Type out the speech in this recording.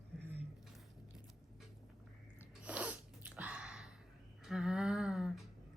Ah.